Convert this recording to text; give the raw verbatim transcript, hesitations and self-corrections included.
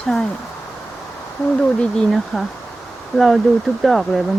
ใช่ ต้องดูดีๆนะคะ เราดูทุกดอกเลยบาง